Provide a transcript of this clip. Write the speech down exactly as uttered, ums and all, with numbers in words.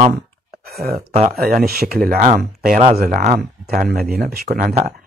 يعني الشكل العام، الطراز العام تاع المدينة، باش يكون عندها.